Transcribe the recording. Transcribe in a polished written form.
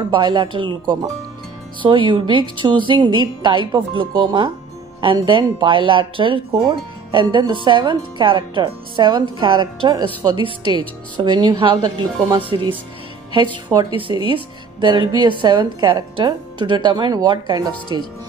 Bilateral glaucoma. So you will be choosing the type of glaucoma and then bilateral code, and then the seventh character is for the stage. So when you have the glaucoma series, H40 series, there will be a seventh character to determine what kind of stage.